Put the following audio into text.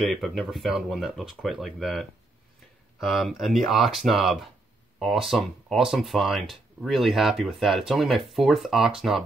Shape. I've never found one that looks quite like that. And the Oxnob, awesome, awesome find. Really happy with that. It's only my fourth Oxnob